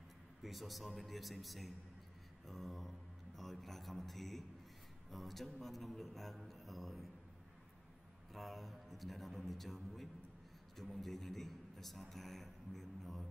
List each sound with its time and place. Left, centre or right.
0.4 s a man's voice: centre
8.3 s a man's voice: centre